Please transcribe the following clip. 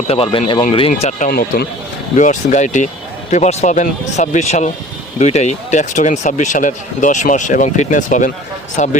করতে পারবেন এবং রিং চারটাও নতুন। ভিউয়ার্স, গাড়িটি পেপারস পাবেন 26 সাল দুইটাই, ট্যাক্স টোকেন 26 সালের 10 মাস এবং ফিটনেস পাবেন 26।